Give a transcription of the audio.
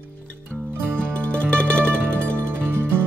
(no speech)